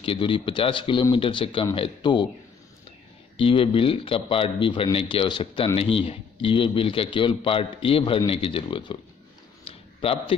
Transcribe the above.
की दूरी 50 किलोमीटर से कम है तो ई-वे बिल का पार्ट बी भरने की आवश्यकता नहीं है। ई-वे बिल का केवल पार्ट ए भरने की जरूरत होगी। प्राप्ति।